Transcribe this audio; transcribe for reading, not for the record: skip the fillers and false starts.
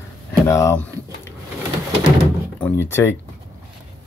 And when you take